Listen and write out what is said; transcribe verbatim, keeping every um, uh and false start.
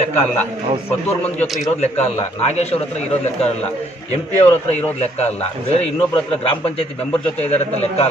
ಲೆಕ್ಕ ಅಲ್ಲ, ಕೊತ್ತೂರು ಮಂದಿ ಹತ್ರ ಇರೋದು ಲೆಕ್ಕ ಅಲ್ಲ, ನಾಗೇಶ್ ಅವ್ರ ಹತ್ರ ಇರೋದು ಲೆಕ್ಕ ಅಲ್ಲ, ಎಂ ಪಿ ಅವ್ರ ಹತ್ರ ಇರೋದು ಲೆಕ್ಕ ಅಲ್ಲ, ಬೇರೆ ಇನ್ನೊಬ್ಬರ ಹತ್ರ ಗ್ರಾಮ ಪಂಚಾಯತಿ ಮೆಂಬರ್ ಜೊತೆ ಇದ್ದಾರೆ ಅಂತ ಲೆಕ್ಕ.